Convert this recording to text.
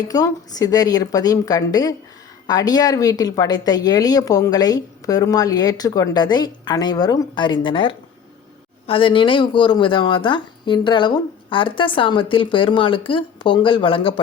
வரைக்கும் சிதறி இருப்பதையும் கண்டு அடியார் வீட்டில் படைத்த எளிய பொங்கலை பெருமாள் ஏற்றுக்கொண்டதை அனைவரும் அறிந்தனர். அதை நினைவு கூறும் விதமாக தான் இன்றளவும் அர்த்த சாமத்தில் பெருமாளுக்கு பொங்கல் வழங்கப்படும்.